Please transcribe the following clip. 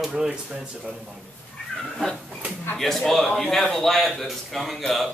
Really expensive. I didn't like it. Guess what? You have a lab that is coming up.